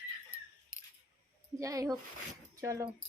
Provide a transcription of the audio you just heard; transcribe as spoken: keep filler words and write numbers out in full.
যাই হোক, চলো।